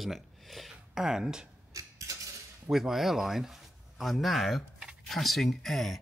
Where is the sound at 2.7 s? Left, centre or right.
Centre.